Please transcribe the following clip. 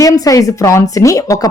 medium size ప్రాన్స్ని ఒక